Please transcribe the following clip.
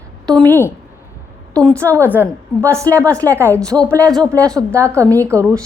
तुम्ही तुमचं वजन बसल्या बसल्या काय, झोपल्या झोपल्यासुद्धा कमी करू.